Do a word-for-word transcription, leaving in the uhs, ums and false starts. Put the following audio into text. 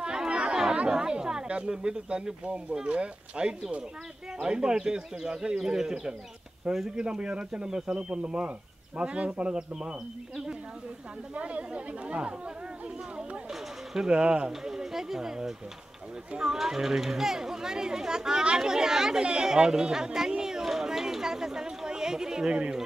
இரநூறு மீட்டர் தண்ணி போகும்போது ஹைட்டு வரும். ஹைட்டு டேஸ்ட்டுக்காக இது வச்சிருக்காங்க. ஸோ இதுக்கு நம்ம யாராச்சும் நம்ம செலவு பண்ணணுமா? மாதம் மாதம் பணம் கட்டணுமா? ஆ சரிதா? ஆ ஓகே. ஆடு தண்ணி. ஏகிரி.